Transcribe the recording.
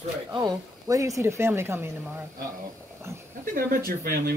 Right. Oh, where do you see the family come in tomorrow? Uh-oh. I think I met your family.